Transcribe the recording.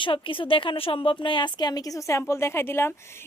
সব কিছু দেখানো সম্ভব নয়, আজকে আমি কিছু স্যাম্পল দেখাই দিলাম।